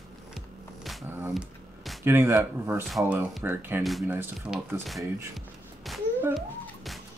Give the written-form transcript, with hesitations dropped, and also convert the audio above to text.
Getting that reverse holo rare candy would be nice to fill up this page. But